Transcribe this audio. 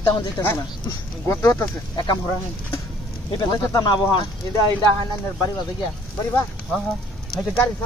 তেমন যেতেছে না। গত হতাছে। এক কাম হরা এটা দেখতাম না বহন। এটা হানানের বাড়ি বাজে গিয়া। বাড়ি বা? হ্যাঁ হ্যাঁ। এই গাড়ি।